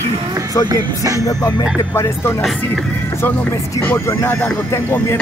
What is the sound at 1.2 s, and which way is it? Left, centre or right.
Speech, left.